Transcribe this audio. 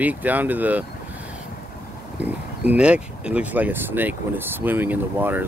Beak down to the neck, it looks like a snake when it's swimming in the water.